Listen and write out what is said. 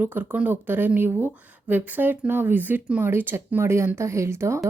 ಕರ್ಕೊಂಡು ಹೋಗ್ತಾರೆ. ನೀವು ವೆಬ್ಸೈಟ್ನ ವಿಸಿಟ್ ಮಾಡಿ, ಚೆಕ್ ಮಾಡಿ ಅಂತ ಹೇಳ್ತಾ.